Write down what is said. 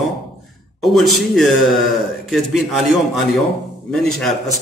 أول شيء كاتبين allium allium، مانيش عارف.